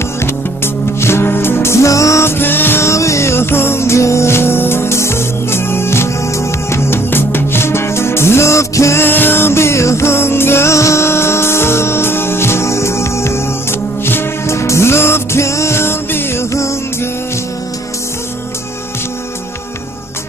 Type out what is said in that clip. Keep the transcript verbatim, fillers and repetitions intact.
Love can be a hunger. Love can be a hunger. Love can be a hunger.